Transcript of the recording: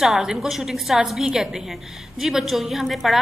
Stars, इनको shooting stars भी कहते हैं। जी बच्चों, ये हमने पढ़ा।